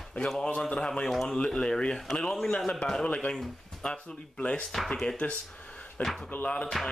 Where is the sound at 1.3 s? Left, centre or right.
Centre.